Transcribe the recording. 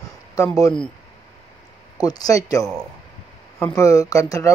ตำบล กุดไส้จ่อ อำเภอกันทร